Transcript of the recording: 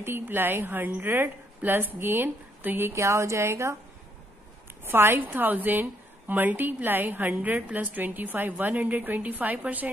Multiply 100 plus gain, तो ये क्या हो जाएगा? 5000 multiply 100 plus 25, 125%।